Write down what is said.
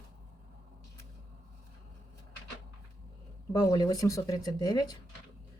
Баолі 839.